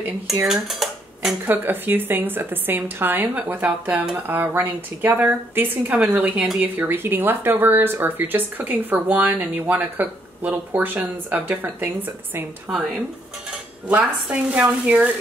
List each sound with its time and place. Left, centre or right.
0.5 s typewriter: centre
1.4 s speech: right
13.8 s speech: centre